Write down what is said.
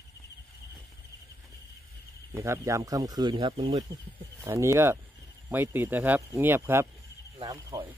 นี่ครับยามค่ำคืนครับมืดๆอันนี้ก็ ไม่ติดนะครับ เงียบครับ น้ำถอย